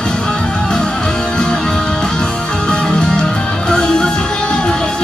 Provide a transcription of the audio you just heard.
恋をしては嬉し